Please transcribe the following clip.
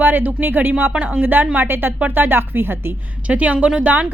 દુઃખની ઘડીમાં પણ અંગદાન માટે તત્પરતા દાખવી હતી, જેથી અંગોનું દાન.